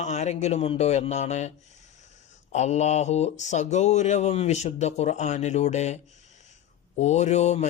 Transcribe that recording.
ആരെങ്കിലുമുണ്ടോ എന്നാണ് അള്ളാഹു സഗൗരവം വിശുദ്ധ ഖുർആനിലൂടെ ഓരോ